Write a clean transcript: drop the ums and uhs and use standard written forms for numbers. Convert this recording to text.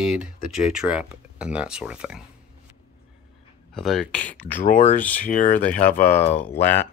The J-trap and that sort of thing. The drawers here, they have a